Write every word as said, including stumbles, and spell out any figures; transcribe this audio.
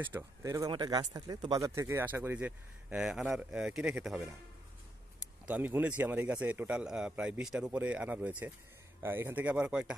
তো এরকম একটা গাছ থাকলে তো বাজার থেকে আশা করি যে আনার কিনে খেতে হবে না। তো আমি গুনেছি আমার এই গাছে টোটাল প্রায় বিশটার উপরে আনার রয়েছে। এখান থেকে আবার কয়েকটা।